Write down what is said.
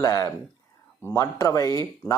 மற்றவை.